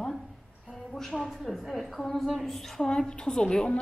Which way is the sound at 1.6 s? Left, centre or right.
Centre.